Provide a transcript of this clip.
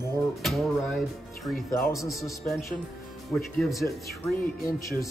MoRyde 3000 suspension, which gives it 3 inches